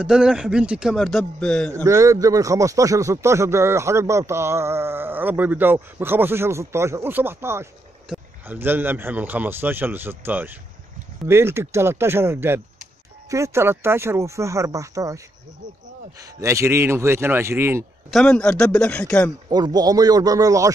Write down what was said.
فدان القمح بينتج كام ارداب قمح؟ بيبدا من 15 ل 16، ده حاجات بقى بتاع ربنا بيديها من 15 ل 16، قول 17. حلزان القمح من 15 ل 16. بينتج 13 ارداب. فيه 13 وفيه 14. 20 وفيه 22. تمن ارداب القمح كام؟ 400 410.